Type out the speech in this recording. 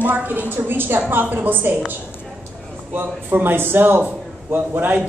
Marketing to reach that profitable stage? Well, for myself, what I